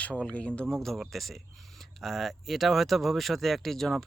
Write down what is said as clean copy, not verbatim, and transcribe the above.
সকলকে কিন্তু মুগ্ধ করতেছে। এটাও হয়তো ভবিষ্যতে একটি জনপ্রিয়।